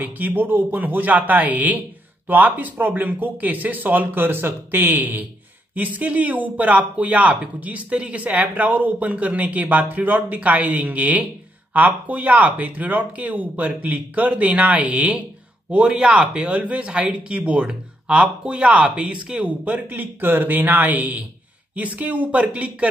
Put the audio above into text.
Keyboard open हो जाता है। तो आप इस प्रॉब्लम को कैसे सॉल्व कर सकते हैं, इसके लिए ऊपर आपको यहाँ पे कुछ इस तरीके से app drawer open करने के बाद थ्री डॉट दिखाई देंगे। आपको यहाँ पे थ्री डॉट के ऊपर क्लिक कर देना है और यहाँ पे always hide keyboard आपको यहाँ पे इसके ऊपर क्लिक कर देना है। इसके ऊपर क्लिक।